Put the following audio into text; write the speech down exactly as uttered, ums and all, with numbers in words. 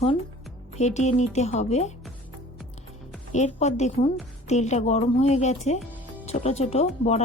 ফেটিয়ে নিতে হবে। এরপর দেখুন তেলটা গরম হয়ে গেছে, ছোট ছোট বড়া।